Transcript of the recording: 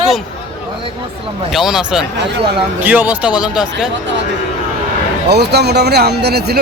ওয়ালাইকুম আসসালাম ভাই। কেমন আছেন? আছি আলহামদুলিল্লাহ। কি অবস্থা বলেন তো আজকে? অবস্থা মোটামুটি আমদানি ছিল।